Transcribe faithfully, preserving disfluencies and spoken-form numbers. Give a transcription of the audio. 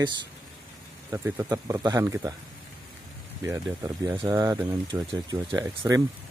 Tapi tetap bertahan kita. Biar dia terbiasa dengan cuaca-cuaca ekstrim.